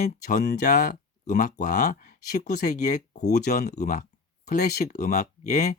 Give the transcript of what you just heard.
전자 음악과 19세기의 고전 음악, 클래식 음악의